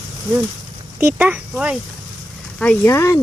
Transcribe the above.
Yun. Tita. Hoy. Ayan.